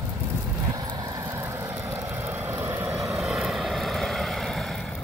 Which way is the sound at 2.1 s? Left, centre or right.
Right.